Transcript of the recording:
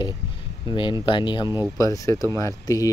Main पानी हम ऊपर से तो मारते ही।